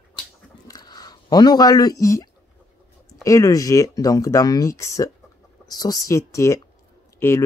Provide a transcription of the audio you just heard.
On aura le I et le G, donc dans Mix Société, et le